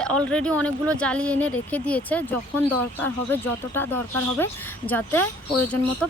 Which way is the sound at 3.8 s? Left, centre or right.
Centre.